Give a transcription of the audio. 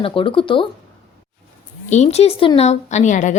కొడుకుతో ఏం చేస్తున్నావ్ అని అడగ.